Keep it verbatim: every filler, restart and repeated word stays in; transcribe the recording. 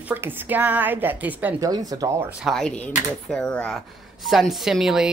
Freaking sky that they spend billions of dollars hiding with their uh, sun simulator.